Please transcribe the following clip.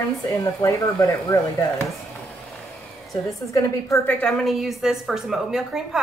In the flavor, but it really does. So this is gonna be perfect. I'm gonna use this for some oatmeal cream pie.